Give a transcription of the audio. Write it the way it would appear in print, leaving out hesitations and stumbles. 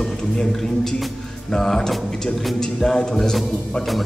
Kutumia green tea na hata kupitia green tea diet unaweza kupata.